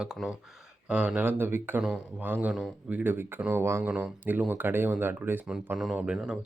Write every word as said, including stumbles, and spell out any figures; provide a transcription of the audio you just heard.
பார்க்கணும், நிலத்தை விற்கணும், வாங்கணும், வீடு விற்கணும், வாங்கணும், இல்லை உங்கள் கடையை வந்து அட்வர்டைஸ்மெண்ட் பண்ணணும் அப்படின்னா நம்ம.